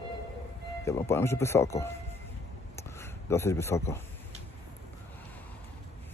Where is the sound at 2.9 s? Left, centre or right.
Centre.